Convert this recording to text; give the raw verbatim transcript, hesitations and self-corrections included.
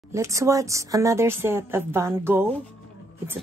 Let's watch another set of Van Gogh. It's a